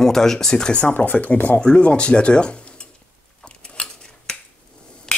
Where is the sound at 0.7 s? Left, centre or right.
Left.